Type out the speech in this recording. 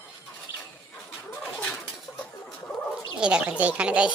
এই দেখো, যেখানে যাই।